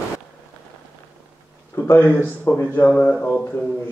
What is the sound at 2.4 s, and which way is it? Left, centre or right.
Speech, left.